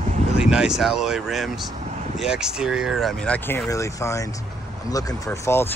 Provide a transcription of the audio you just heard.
Really nice alloy rims. The exterior, I mean, I can't really find, I'm looking for faults.